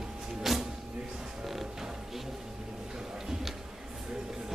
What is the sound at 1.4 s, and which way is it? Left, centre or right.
Music, centre.